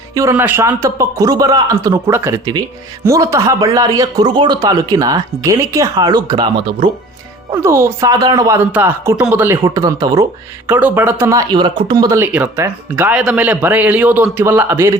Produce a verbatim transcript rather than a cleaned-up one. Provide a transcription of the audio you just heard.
ಇವರನ್ನ ಶಾಂತಪ್ಪ ಕುರುಬರ ಅಂತಲೂ ಕೂಡ ಕರಿತೀವಿ. ಮೂಲತಃ ಬಳ್ಳಾರಿಯ ಕುರುಗೋಡು ತಾಲೂಕಿನ ಗೆಣಿಕೆಹಾಳು ಗ್ರಾಮದವರು. ಒಂದು ಸಾಧಾರಣವಾದಂಥ ಕುಟುಂಬದಲ್ಲಿ ಹುಟ್ಟಿದಂಥವರು. ಕಡು ಬಡತನ ಇವರ ಕುಟುಂಬದಲ್ಲಿ ಇರುತ್ತೆ. ಗಾಯದ ಮೇಲೆ ಬರೆ ಎಳೆಯೋದು ಅಂತೀವಲ್ಲ, ಅದೇ ರೀತಿ.